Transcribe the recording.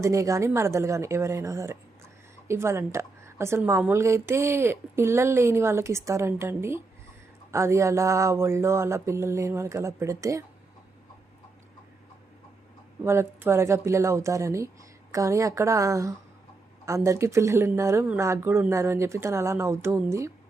వదినే కానీ మరదలు కానీ ఎవరైనా సరే ఇవ్వాలంట. అసలు మామూలుగా అయితే పిల్లలు లేని వాళ్ళకి ఇస్తారంటండి. అది అలా ఒళ్ళో అలా పిల్లలు లేని వాళ్ళకి అలా పెడితే వాళ్ళకి త్వరగా పిల్లలు అవుతారని. కానీ అక్కడ అందరికీ పిల్లలు ఉన్నారు, నాకు కూడా ఉన్నారు అని చెప్పి తను అలా నవ్వుతూ ఉంది.